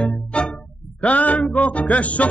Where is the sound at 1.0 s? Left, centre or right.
Left.